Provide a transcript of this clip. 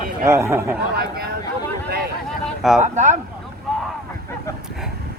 เออ ครับ 3